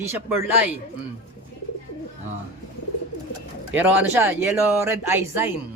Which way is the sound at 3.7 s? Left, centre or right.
Centre.